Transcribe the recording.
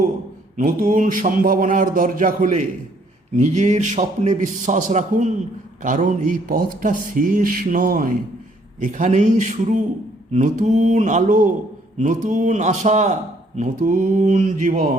নতুন সম্ভাবনার দরজা খোলে। নিজের স্বপ্নে বিশ্বাস রাখুন, কারণ এই পথটা শেষ নয়, এখানেই শুরু নতুন আলো, নতুন আশা, নতুন জীবন।